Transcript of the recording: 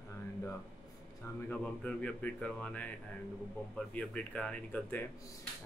And सामने का bumper भी अपडेट करवाना है एंड वो बम्पर भी अपडेट कराने निकलते हैं।